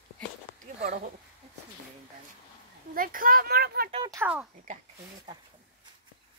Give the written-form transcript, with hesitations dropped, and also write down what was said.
ଟିକେ ବଡ଼ ହଉ। ଦେଖ, ମୋର ଫଟୋ ଉଠାଅ। କାଖ।